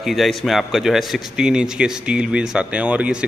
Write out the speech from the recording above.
की जाए, इसमें आपका जो है 16 इंच के स्टील व्हील्स आते हैं और ये।